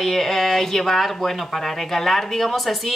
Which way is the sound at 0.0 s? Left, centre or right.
Centre.